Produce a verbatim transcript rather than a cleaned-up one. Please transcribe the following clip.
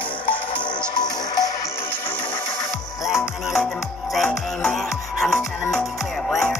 Black money, let them say amen. I'm just trying to make it clear, boy.